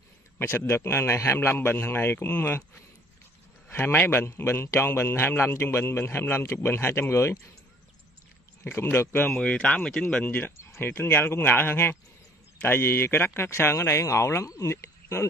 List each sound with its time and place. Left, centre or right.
0.4 s a man's voice: left
3.6 s a man's voice: left
4.2 s a man's voice: left
8.6 s a man's voice: left
9.4 s speech: centre
10.2 s speech: left
10.6 s a sound: left
10.9 s a man's voice: left